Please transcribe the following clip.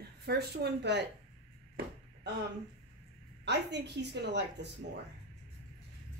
First one, but I think he's going to like this more.